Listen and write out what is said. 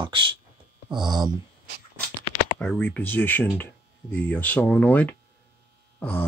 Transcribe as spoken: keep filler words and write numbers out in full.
Um, I repositioned the uh, solenoid. Uh,